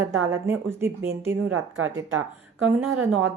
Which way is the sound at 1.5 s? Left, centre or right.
Right.